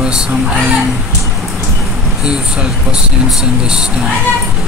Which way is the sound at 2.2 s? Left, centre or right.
Centre.